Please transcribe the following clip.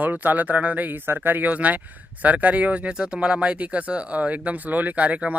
हळू चालत राहणार आहे. ही सरकारी योजना आहे. सरकारी योजनेचं तुम्हाला माहिती कसं एकदम स्लोली कार्यक्रम.